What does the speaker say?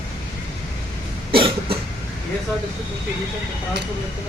ASR district నుంచి recent transfer వచ్చిన.